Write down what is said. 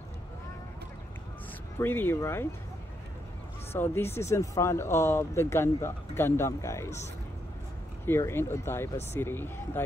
It's pretty, right? So this is in front of the Gundam, guys, here in Odaiba City.